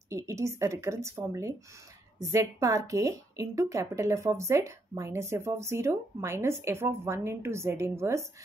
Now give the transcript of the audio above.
It is a recurrence formula. Z power k into capital F of z minus f of 0 minus f of 1 into z inverse.